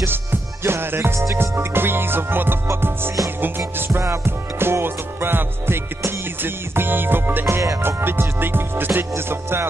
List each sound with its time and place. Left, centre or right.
0.0 s music: right